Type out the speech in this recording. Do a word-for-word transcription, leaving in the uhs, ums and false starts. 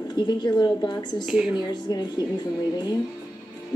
You think your little box of souvenirs is gonna keep me from leaving you?